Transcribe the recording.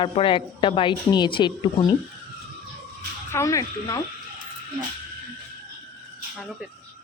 তারপরে একটা বাইট নিয়েছে একটুখানি। খাও না একটু, নাও। ভালো খেতে।